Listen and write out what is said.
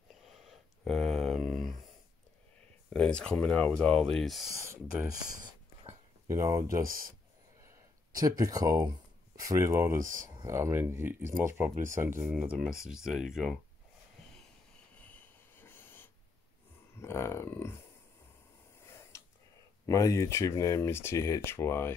Then he's coming out with all this, you know, just typical freeloaders. I mean, he's most probably sending another message. There you go. My YouTube name is THY.